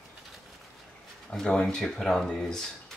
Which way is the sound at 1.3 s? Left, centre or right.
Centre.